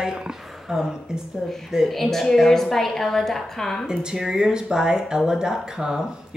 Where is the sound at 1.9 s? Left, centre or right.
Centre.